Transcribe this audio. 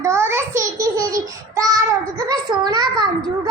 ددھ چھیتی چھیتی تیار ہو جو گا، فیر سوہنا بن جو گا۔